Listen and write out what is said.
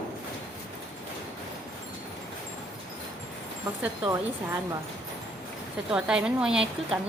บักสะตออีสานบ่ สะตอใต้มันหน่วยใหญ่คือกัน